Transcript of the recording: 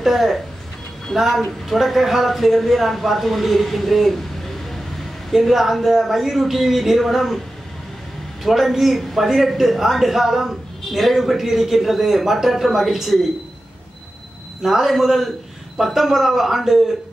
நான் தொடக்க காலத்திலிருந்தே நான் பார்த்து கொண்டு இருக்கின்றேன் என்று அந்த மயூரு டிவி நிறுவனம் தொடங்கி 18 ஆண்டு காலம் நிறைவு பெற்றிருக்கின்றது. மற்றற்ற மகிழ்ச்சி. நாளை முதல் 19வது ஆண்டு.